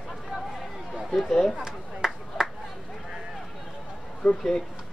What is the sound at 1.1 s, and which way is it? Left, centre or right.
Speech, centre.